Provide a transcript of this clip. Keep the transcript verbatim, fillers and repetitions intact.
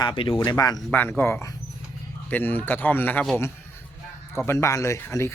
พาไปดูในบ้านบ้านก็ เป็นกระท่อมนะครับผม ก็บ้านๆเลย อันนี้